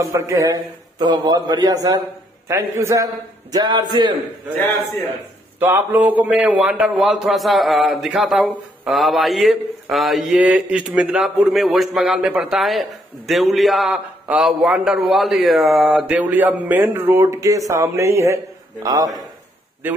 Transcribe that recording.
संपर्क के हैं, तो बहुत बढ़िया sir, thank you sir. जय आरसीएम। जय आरसीएम। तो आप लोगों को मैं वंडर वॉल थोड़ा सा दिखाता हूँ। अब आइए, ये ईस्ट मिदनापुर में वेस्ट बंगाल में पड़ता है। Deolia wonder world Deolia main road के सामने ही है। आप।